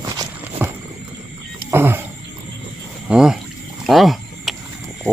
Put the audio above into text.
เอา